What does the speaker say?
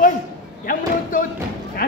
Yang menuntut.